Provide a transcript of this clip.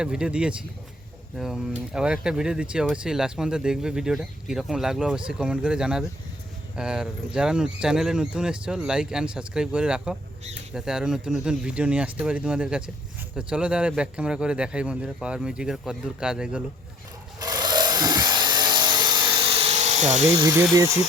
Video দিয়েছি, আবার একটা ভিডিও দিচ্ছি, অবশ্যই লাস্ট পর্যন্ত দেখবে ভিডিওটা, কীরকম লাগলো অবশ্যই কমেন্ট করে জানাবে। আর যারা চ্যানেলে নতুন এসছো, like and subscribe করে রাখো, যাতে আরও নতুন নতুন ভিডিও নিয়ে আসতে পারি তোমাদের কাছে। তো চলো তাহলে ব্যাক ক্যামেরা করে দেখাই বন্ধুরা পাওয়ার মিউজিকের কতদূর কাজ এগোলো। তো আগেই ভিডিও দিয়েছি।